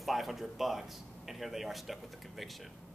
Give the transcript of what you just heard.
$500, and here they are stuck with the conviction.